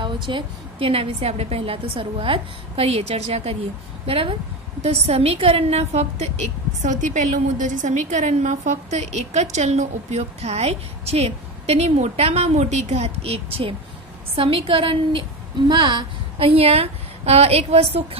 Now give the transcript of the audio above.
છે તેના વિશે આપણે પહેલાં તો શરૂઆત કરીએ, ચર્ચા કરીએ, બરાબર? તો સમીકરણના ફક્ત એક, સૌથી પહેલો મુદ્દો છે, સમીકરણમાં ફક્ત એક જ ચલનો ઉપયોગ થાય છે. તેની મોટામાં મોટી ઘાત એક છે. સમીકરણમાં અહીંયા એક વસ્તુ.